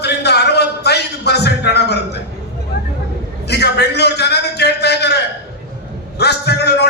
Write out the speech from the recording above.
ರಿಂದ 65% ಹಣ ಬರುತ್ತೆ. ಈಗ ಬೆಂಗಳೂರು ಜನನು ಕೇಳ್ತಾ ಇದ್ದಾರೆ, ರಸ್ತೆಗಳು ನೋಡಿ.